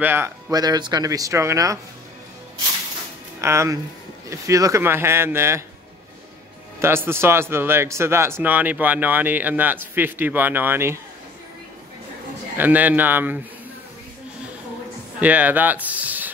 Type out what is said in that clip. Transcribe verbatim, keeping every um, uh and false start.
About whether it's going to be strong enough. Um, if you look at my hand there, that's the size of the leg. So that's ninety by ninety and that's fifty by ninety. And then, um, yeah, that's